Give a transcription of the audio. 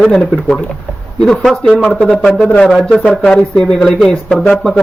ನೆನಪಿಟ್ಕೊಡ್ರಿ. ಇದು ಫಸ್ಟ್ ಏನ್ ಮಾಡ್ತದಪ್ಪ ಅಂತಂದ್ರೆ ರಾಜ್ಯ ಸರ್ಕಾರಿ ಸೇವೆಗಳಿಗೆ ಸ್ಪರ್ಧಾತ್ಮಕ.